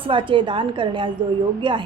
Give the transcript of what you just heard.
सर्वस्वाचे दान करण्यास जो योग्य आहे.